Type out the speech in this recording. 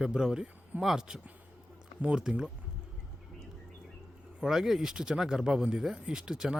February, March, 3 ತಿಂಗಳು ಒಳಗೆ ಇಷ್ಟು ಚೆನ್ನಾಗಿ ಗರ್ಭ ಬಂದಿದೆ. ಇಷ್ಟು ಚೆನ್ನಾಗಿ.